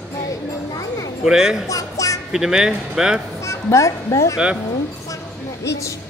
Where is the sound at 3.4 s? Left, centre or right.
Left.